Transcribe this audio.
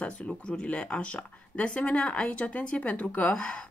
Lucrurile așa. De asemenea, aici atenție, pentru că